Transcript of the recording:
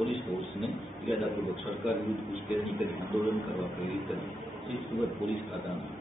Police ફોર્સને ઇરાદાપૂર્વક સરકાર વિરુદ્ધ ઉશ્કેરણી કરી આંદોલન કરવા પ્રેરિત કરી શિસ્તબદ્ધ પોલીસ ખાતાના.